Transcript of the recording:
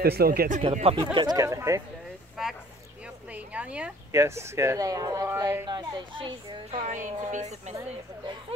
This little get together, puppy get together here. Max, you're playing, aren't you? Yes, yeah. They are. They're playing nicely. She's trying to be submissive.